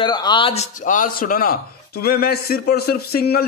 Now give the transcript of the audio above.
आज सुनो ना, तुम्हें मैं सिर्फ और सिर्फ सिंगल।